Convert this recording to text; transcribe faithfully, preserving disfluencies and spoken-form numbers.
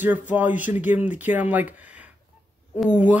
Your fault. You shouldn't have given him the kid. I'm like, what?